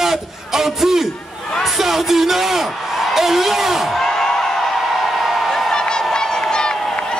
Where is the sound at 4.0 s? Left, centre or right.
Centre.